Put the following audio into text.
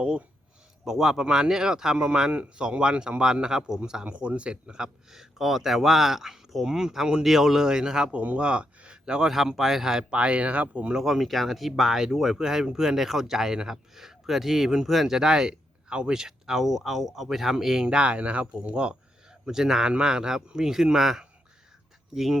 บอกว่าประมาณเนี้ยก็ทำประมาณ 2 วัน 3 วันนะครับ ผม3คนเสร็จนะครับ ก็แต่ว่าผมทำคนเดียวเลยนะครับ ผมก็แล้วก็ทำไปถ่ายไปนะครับ ผมแล้วก็มีการอธิบายด้วยเพื่อให้เพื่อนๆได้เข้าใจนะครับ เพื่อที่เพื่อนๆจะได้เอาไปทำเองได้นะครับ ผมก็ มันจะนานมากนะครับ วิ่งขึ้นมา ยิง